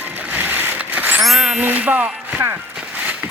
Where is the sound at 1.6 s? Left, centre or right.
Centre.